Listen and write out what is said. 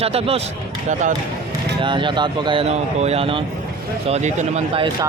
Shout out, boss. Shout out. Yan, shout out po kayo, no, kuya, no. So dito naman tayo sa